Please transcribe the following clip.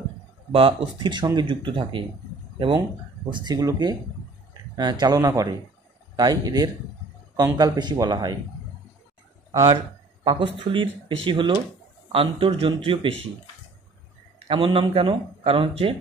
বা অস্থির সঙ্গে যুক্ত থাকে এবং অস্থিগুলোকে চালনা করে, তাই এদের কঙ্কাল পেশি বলা হয়। আর পাকস্থলীর পেশি হলো আন্তর্যন্ত্রীয় পেশি। এমন নাম কেন? কারণ হচ্ছে